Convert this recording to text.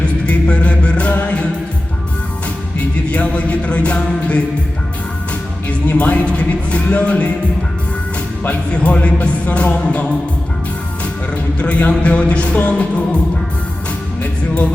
Пелюстки перебирають підів'ялої троянди і знімають квітці льолі, пальці голі безсоромно, рвуть троянди одіж тонку, не ціловиті.